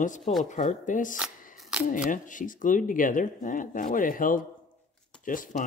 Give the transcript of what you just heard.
Let's pull apart this. Oh yeah, she's glued together. That would have held just fine.